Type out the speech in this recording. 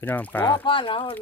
พี่น้องปลา ป้าเรา